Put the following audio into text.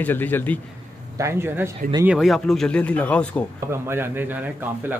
जल्दी जल्दी, टाइम जो है ना नहीं है भाई, आप लोग जल्दी जल्दी लगाओ उसको। अब अम्मा जाने जा रहे हैं काम पे।